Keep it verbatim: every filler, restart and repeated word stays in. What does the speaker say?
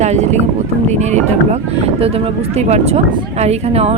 দার্জিলিংয়ে প্রথম দিনের এটা ব্লগ, তো তোমরা বুঝতেই পারছো। আর এখানে।